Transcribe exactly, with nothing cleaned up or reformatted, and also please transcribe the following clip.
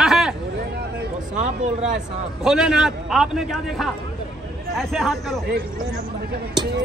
है? वो सांप बोल रहा है, सांप। भोलेनाथ। आपने क्या देखा? ऐसे हाथ करो। एक नंबर के बच्चे।